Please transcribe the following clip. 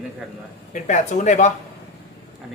จังซั่นวะ เป็น 80 ได้บ่